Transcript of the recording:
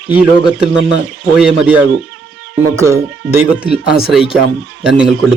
ഈ ലോകത്തിൽ നിന്ന് പോയേ മതിയാകൂ. നമുക്ക് ദൈവത്തിൽ ആശ്രയിക്കാം. ഞാൻ നിങ്ങൾക്കൊണ്ട്.